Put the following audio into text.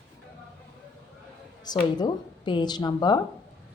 So ಇದು page number.